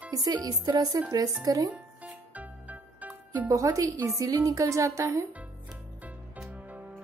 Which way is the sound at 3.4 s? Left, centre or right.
Right.